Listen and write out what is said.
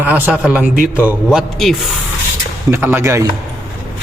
Asa ka lang dito, what if nakalagay.